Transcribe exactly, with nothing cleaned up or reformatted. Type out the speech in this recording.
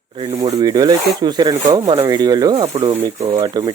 రెండు మూడు వీడియోలు అయితే చూసారనుకో మన వీడియోలు, అప్పుడు మీకు ఆటోమేటిక్.